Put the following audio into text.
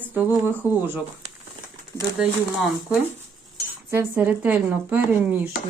Столових ложок додаю манки. Це все ретельно перемішую.